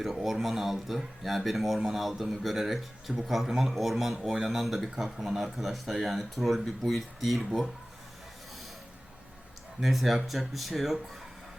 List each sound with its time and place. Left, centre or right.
0.0 s speech: centre
9.8 s speech: centre